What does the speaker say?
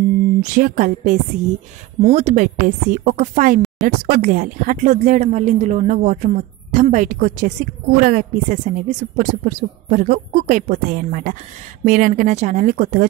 మంచిగా కలిపేసి మూత పెట్టేసి ఒక 5 మినిట్స్ వదిలేయాలి. అట్లా వదిలేయడం వల్ల ఇందులో ఉన్న వాటర్ మొత్తం బయటకు వచ్చేసి కూరగాయ పీసెస్ అనేవి సూపర్ సూపర్ సూపర్గా కుక్ అయిపోతాయి అన్నమాట. మీరు కనుక నా ఛానల్ని కొత్తగా